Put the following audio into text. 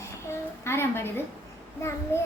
ആരാ അമ്പാടിയത്?